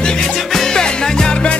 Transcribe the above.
Benn ñaar benn.